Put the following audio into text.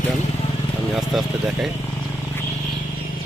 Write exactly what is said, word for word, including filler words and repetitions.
আমি আস্তে আস্তে দেখাই।